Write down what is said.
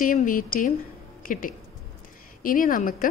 ടിയും വി ടിയും കിട്ടി. ഇനി നമുക്ക്